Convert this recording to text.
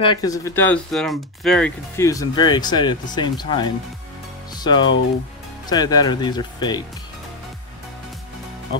Because if it does, then I'm very confused and very excited at the same time. So, it's either that or these are fake.